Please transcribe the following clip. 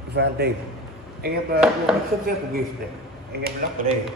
Van đây, anh em mua cái khớp dép của bịp này, anh em lắp vào đây.